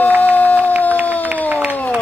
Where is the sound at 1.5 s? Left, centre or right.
Right.